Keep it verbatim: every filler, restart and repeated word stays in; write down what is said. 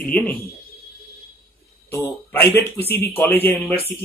लिए नहीं है। तो प्राइवेट किसी भी कॉलेज या यूनिवर्सिटी।